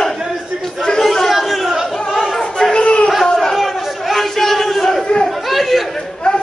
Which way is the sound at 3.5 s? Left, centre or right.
Centre.